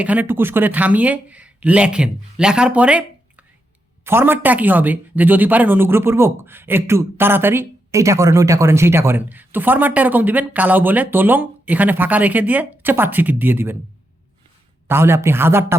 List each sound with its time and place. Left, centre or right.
0.0 s speech: centre
14.8 s speech: centre